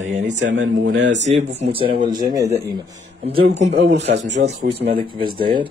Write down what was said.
يعني ثمن مناسب وفي متناول الجميع دائما. نبداو لكم بأول خاتم. شوف هذا الخويتم هذا كيفاش داير.